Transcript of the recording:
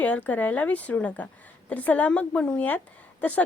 Share करायला विसरू नका. तर चला मग बनवूयात. तर.